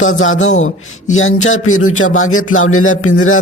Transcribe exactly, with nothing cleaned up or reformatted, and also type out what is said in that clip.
जाधव यांच्या पेरूच्या बागेत लावलेल्या पिंजऱ्यात.